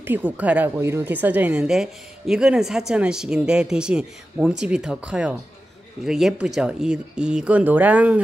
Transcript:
국화라고 이렇게 써져 있는데 이거는 4,000원씩인데 대신 몸집이 더 커요. 이거 예쁘죠? 이거 노랑.